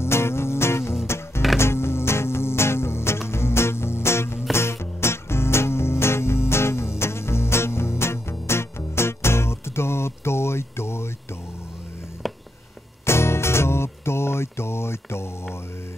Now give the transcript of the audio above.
Dop dop doi doi doi. Dop dop doi doi doi.